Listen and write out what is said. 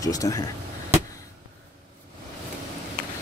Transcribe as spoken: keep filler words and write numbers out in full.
Just in here.